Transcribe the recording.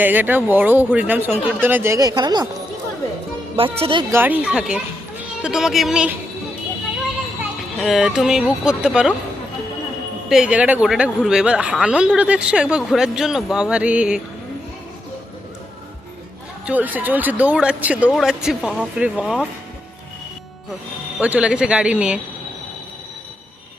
জায়গাটা বড় হরিনাম সংকীর্তনের জায়গা। এখানে না বাচ্চাদের গাড়ি থাকে, তো তোমাকে এমনি তুমি বুক করতে পারো। তো এই জায়গাটা গোটাটা ঘুরবে। এবার আনন্দটা দেখছো একবার ঘোরার জন্য, বাবারে চলছে চলছে, দৌড়াচ্ছে দৌড়াচ্ছে, বাপ রে বাপ। ও চলে গেছে গাড়ি নিয়ে।